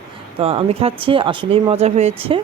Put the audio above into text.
তো আমি খাচ্ছি, আসলেই মজা হয়েছে।